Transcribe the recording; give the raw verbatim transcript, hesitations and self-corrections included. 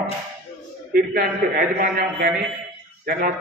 Steel plant యాజమాన్యం కానీ general.